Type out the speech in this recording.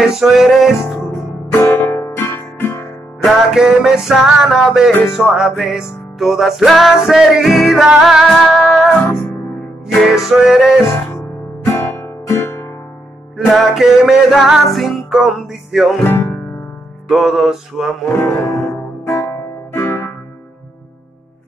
Eso eres tú, la que me sana beso a beso todas las heridas. Y eso eres tú, la que me da sin condición todo su amor.